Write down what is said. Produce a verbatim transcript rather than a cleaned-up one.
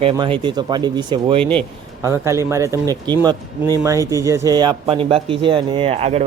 કંઈ માહિતી તો પાડી વિશે હોય નહીં. હવે ખાલી મારે તમને કિંમતની માહિતી જે છે એ આપવાની બાકી છે અને આગળ.